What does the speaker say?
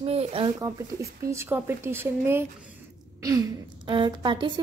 में speech competition में participate.